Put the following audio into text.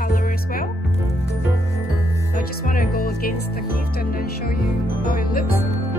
Color as well. I just want to go against the gift and then show you how it looks.